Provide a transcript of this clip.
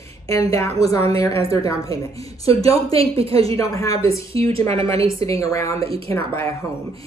And that was on there as their down payment. So don't think because you don't have this huge amount of money sitting around that you cannot buy a home.